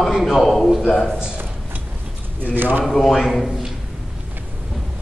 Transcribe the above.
Many know that in the ongoing